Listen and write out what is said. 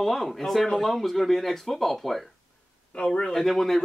Malone. And Sam Malone was going to be an ex-football player. Oh, really? And then when they